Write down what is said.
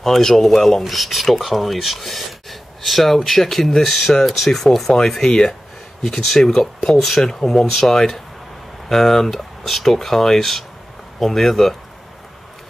Highs all the way along, just stuck highs. So checking this 245 here, you can see we've got pulsing on one side and stuck highs on the other.